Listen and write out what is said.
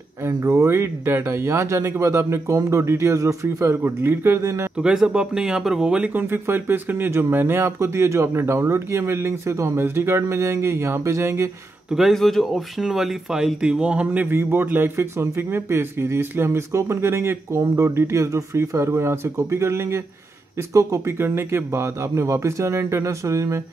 Android data. यहाँ जाने के बाद आपने com.dts.freefire को डिलीट कर देना है। तो गाइस अब आपने यहाँ पर वो वाली config file paste करनी है जो मैंने आपको दी है, जो आपने डाउनलोड की है मेरे लिंक से। तो हम SD card में जाएंगे, यहाँ पे जाएंगे। तो गाइस वो जो ऑप्शनल वाली फाइल थी वो हमने vbot lag fix config में पेस्ट की थी, इसलिए हम इसको ओपन करेंगे। com.dts.freefire को यहाँ से कॉपी कर लेंगे। इसको कॉपी करने के बाद आपने वापस जाना है इंटरनल स्टोरेज में।